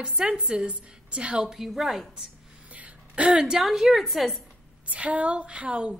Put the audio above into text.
Senses to help you write. Down here it says, tell how